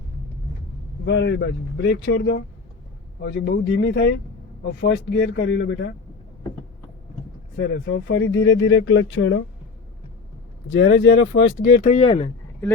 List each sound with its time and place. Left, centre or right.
1.0 s speech: left
7.5 s speech: left
10.7 s speech: left
11.9 s speech: left